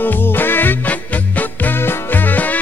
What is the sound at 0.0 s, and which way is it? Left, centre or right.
Music, left.